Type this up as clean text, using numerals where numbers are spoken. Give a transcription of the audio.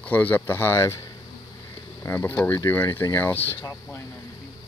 Close up the hive before we do anything else.